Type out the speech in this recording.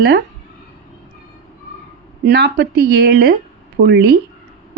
47.